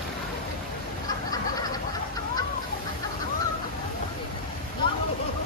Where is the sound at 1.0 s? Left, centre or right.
Centre.